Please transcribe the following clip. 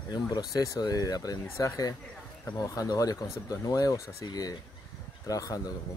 En un proceso de aprendizaje, estamos bajando varios conceptos nuevos, así que trabajando con